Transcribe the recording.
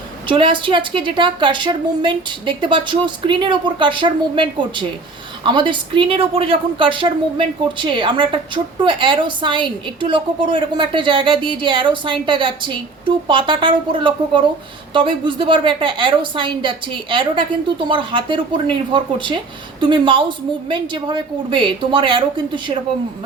চলে আসছি আজকে যেটা কার্সার মুভমেন্ট। দেখতে পাচ্ছ স্ক্রিনের ওপর কার্সার মুভমেন্ট করছে। আমাদের স্ক্রিনের ওপরে যখন কার্সার মুভমেন্ট করছে, আমরা একটা ছোট্ট অ্যারো সাইন একটু লক্ষ্য করো, এরকম একটা জায়গা দিয়ে যে অ্যারো সাইনটা যাচ্ছে, একটু পাতাটার উপরে লক্ষ্য করো, তবে বুঝতে পারবে একটা অ্যারো সাইন যাচ্ছে। এই অ্যারোটা কিন্তু তোমার হাতের উপর নির্ভর করছে। তুমি মাউস মুভমেন্ট যেভাবে করবে, তোমার অ্যারো কিন্তু সেরকম।